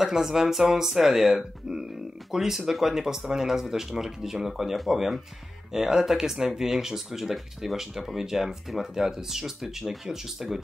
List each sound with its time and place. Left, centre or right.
0.0 s speech: centre
1.3 s speech: centre